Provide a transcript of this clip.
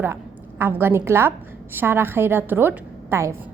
Afghani club, Shara Khairat road, Taif.